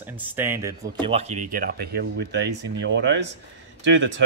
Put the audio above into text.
And standard, look, you're lucky to get up a hill with these in the autos. Do the